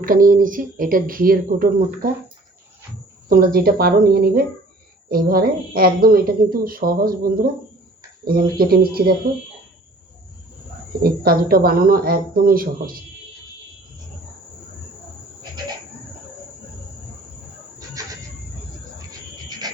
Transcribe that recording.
মোটকা নিয়ে নিয়েছি, এটা ঘিয়ের কোটোর মোটকা, তোমরা যেটা পারো নিয়ে নিবে। এইবারে একদম এটা কিন্তু সহজ বন্ধুরা, এই আমি কেটে নিচ্ছি দেখো। এই কাজুটা বানানো একদমই সহজ।